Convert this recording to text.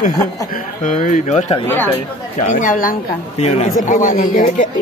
Ay, no, está bien, está bien. Piña blanca. Piña blanca. Aguadilla.